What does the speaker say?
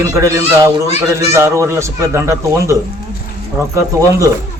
ಕಡೆಲಿಂದ, ಹುಡುಗನ ಕಡೆಲಿಂದ 6.5 ಲಕ್ಷ ರೂಪಾಯಿ ದಂಡ ತೊಗೊಂಡು, ರೊಕ್ಕ ತೊಗೊಂಡು.